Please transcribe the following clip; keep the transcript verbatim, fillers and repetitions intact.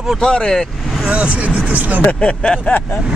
أبو طارق. يا سيدي تسلم.